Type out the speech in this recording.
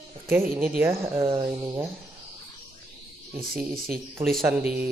Oke, ini dia ininya, isi-isi tulisan di